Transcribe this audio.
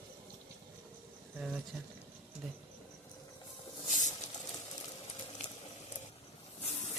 হয়ে গেছে, দে।